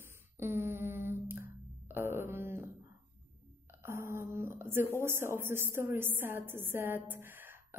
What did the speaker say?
The author of the story said that.